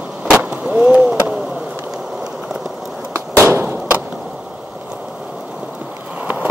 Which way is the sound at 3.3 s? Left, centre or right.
Right.